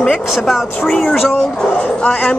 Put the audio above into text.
Mix, about 3 years old, and